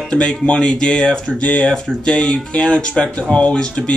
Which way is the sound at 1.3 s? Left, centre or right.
Left.